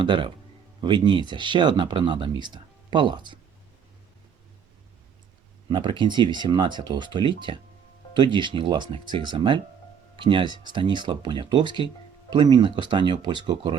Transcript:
Дерев видніється ще одна принада міста – палац. Наприкінці XVIII століття тодішній власник цих земель, князь Станіслав Понятовський, племінник останнього польського короля.